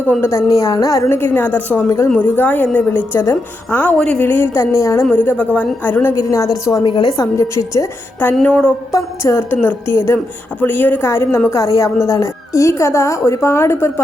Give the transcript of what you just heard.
കൊണ്ട് തന്നെയാണ് അരുണഗിരിനാഥർ സ്വാമികൾ മുരുക എന്ന് വിളിച്ചതും. ആ ഒരു വിളിയിൽ തന്നെയാണ് മുരുക ഭഗവാൻ അരുണഗിരിനാഥർ സ്വാമികളെ സംരക്ഷിച്ച് തന്നോടൊപ്പം ചേർത്ത് നിർത്തിയതും. അപ്പോൾ ഈ ഒരു കാര്യം നമുക്കറിയാവുന്നതാണ്. ഈ കഥ ഒരുപാട് പേർ